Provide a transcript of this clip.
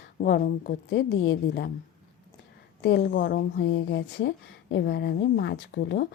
গরম করতে দিয়ে দিলাম। তেল গরম হয়ে গেছে, এবার আমি মাছগুলো।